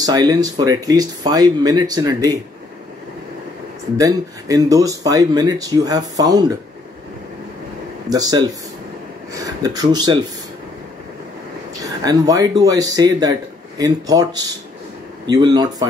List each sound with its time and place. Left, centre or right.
0.0 s a man's voice: centre
4.0 s a man's voice: centre
8.1 s a man's voice: centre
11.8 s a man's voice: centre